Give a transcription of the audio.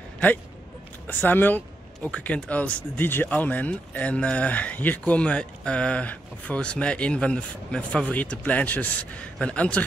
Hey, Samuel, ook gekend als DJ Almen. En hier komen we op volgens mij een van mijn favoriete pleintjes van Antwerpen.